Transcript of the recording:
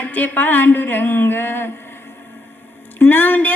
Pandurang. Namdev.